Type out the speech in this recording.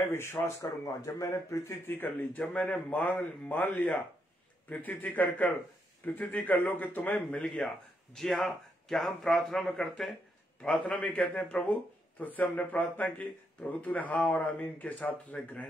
विश्वास करूंगा। जब मैंने प्रतीति कर ली, जब मैंने मान लिया, प्रतीति कर लो कि तुम्हें मिल गया। जी हाँ, क्या हम प्रार्थना में करते हैं? प्रार्थना में कहते हैं प्रभु तुझसे हमने प्रार्थना की, प्रभु तूने हाँ और आमीन के साथ तुझे ग्रहण।